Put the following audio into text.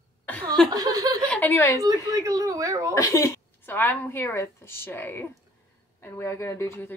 Anyways. You look like a little werewolf. So I'm here with Shay, and we are going to do Truth or